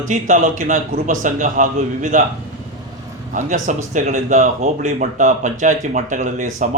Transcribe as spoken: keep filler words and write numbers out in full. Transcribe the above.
ಪ್ರತಿ ತಾಲೂಕಿನ ಕುರುಬ ಸಂಘ ಹಾಗೂ ವಿವಿಧ ಅಂಗಸಂಸ್ಥೆಗಳಿಂದ ಹೋಬಳಿ ಮಟ್ಟ, ಪಂಚಾಯಿತಿ ಮಟ್ಟಗಳಲ್ಲಿ ಸಮಾಜ.